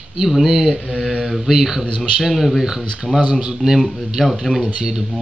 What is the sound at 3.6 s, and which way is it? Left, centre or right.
Speech, centre.